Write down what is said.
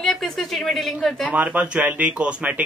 आप किस किस चीज में डीलिंग करते हैं? हमारे पास ज्वेलरी, कॉस्मेटिक।